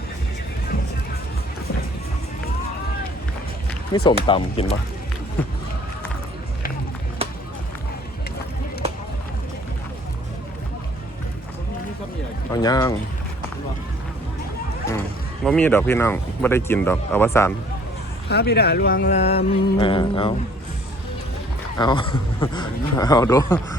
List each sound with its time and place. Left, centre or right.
3.9 s speech: centre
12.5 s speech: centre
15.4 s speech: centre
18.3 s speech: left; by 20.3 s centre
21.8 s speech: centre